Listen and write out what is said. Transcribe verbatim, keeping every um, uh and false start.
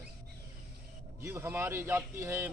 जीभ हमारी जाती है।